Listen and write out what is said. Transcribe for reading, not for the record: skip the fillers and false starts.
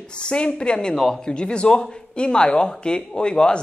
Sempre é menor que o divisor e maior que ou igual a